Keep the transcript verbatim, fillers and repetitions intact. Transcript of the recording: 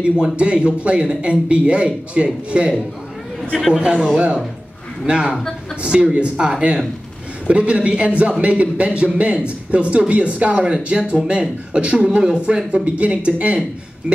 One day he'll play in the N B A, J K, or L O L. Nah, serious I am. But even if he ends up making Benjamins, he'll still be a scholar and a gentleman, a true and loyal friend from beginning to end.